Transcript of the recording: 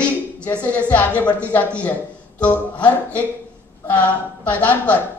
जैसे जैसे आगे बढ़ती जाती है तो हर एक पायदान पर।